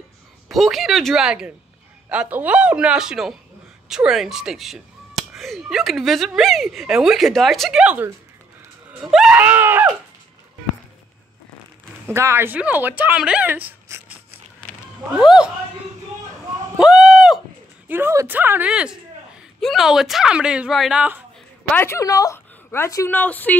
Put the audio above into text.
Pookie the Dragon at the World National Train Station. You can visit me and we can die together. Ah! Guys, you know what time it is. Woo! Woo! You know what time it is. You know what time it is right now. Right, you know? Right, you know, see?